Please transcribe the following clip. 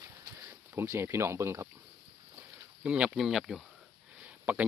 ผมสิให้พี่น้องเบิ่งครับ ยุ่มยับยุ่มยับอยู่ ปลากระ